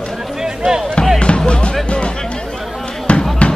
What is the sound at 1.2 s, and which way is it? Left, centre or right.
Music, left.